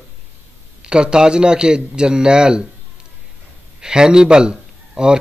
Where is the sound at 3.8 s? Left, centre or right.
Centre.